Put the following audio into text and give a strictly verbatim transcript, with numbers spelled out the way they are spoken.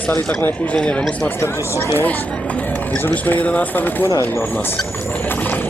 Stali tak najpóźniej, nie wiem, ósma czterdzieści pięć i żebyśmy jedenasta wypłynęli od nas.